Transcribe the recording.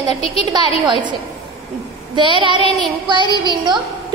અંદર ટિકિટ બારી હોય છે. There are an inquiry window.